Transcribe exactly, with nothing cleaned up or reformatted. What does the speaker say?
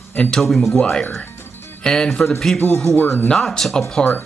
and Tobey Maguire. And for the people who were not a part